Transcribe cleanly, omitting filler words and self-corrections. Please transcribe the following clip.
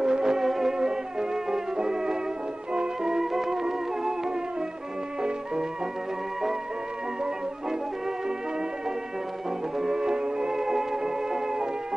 (no speech)